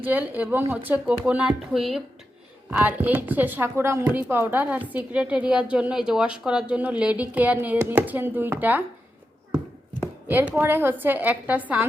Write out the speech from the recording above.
Jail এবং হচ্ছে coconut whipped, আর এই যে সাকুরা মুড়ি পাউডার। আর সিক্রেট এরিয়ার জন্য এই যে ওয়াশ করার জন্য লেডি কেয়ার নিয়ে নিচ্ছেন দুইটা। এরপরে হচ্ছে একটা সান।